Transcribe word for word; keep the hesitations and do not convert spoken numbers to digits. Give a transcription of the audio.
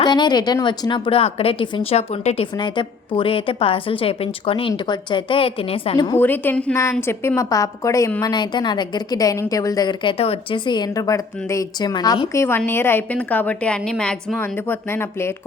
కానీ రిటర్న్ వచ్చినప్పుడు అక్కడే టిఫిన్ షాప్ ఉంటే టిఫిన్ అయితే పూరి అయితే పార్సల్ చేయించుకొని ఇంటికి వచ్చి అయితే తినేసాను. పూరి తింటున్నా అని చెప్పి మా పాప కూడా ఇమ్మని అయితే నా దగ్గరికి డైనింగ్ టేబుల్ దగ్గరికి అయితే వచ్చేసి ఏండ్ర పడుతుంది ఇచ్చేమని. పాపకి వన్ ఇయర్ అయిపోయింది కాబట్టి అన్ని మాక్సిమం అందిపోతున్నాయి నా ప్లేట్.